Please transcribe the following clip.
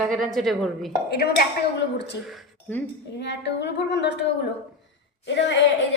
Packet আনছে, ওটা ভরবি। এটার মধ্যে 1 টাকাগুলো ভরছি। হুম। এখানে 1 টাকাগুলো ভরবো না 10 টাকাগুলো? এটা এই।